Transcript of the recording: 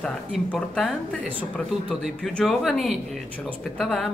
Importante e soprattutto dei più giovani, ce lo aspettavamo.